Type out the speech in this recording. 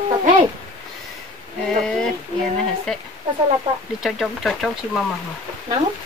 Hei. Eh, iya nah hese. Pasal apa? Dicocok-cocok si mamah mah. Naon?